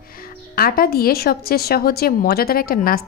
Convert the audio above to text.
আটা দিয়ে সবচেয়ে সহজে মজাদার একটা নাস্তা।